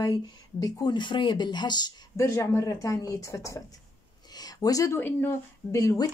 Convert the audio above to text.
بيكون friable، هش، برجع مرة تانية يتفتفت. وجدوا انه بال wet.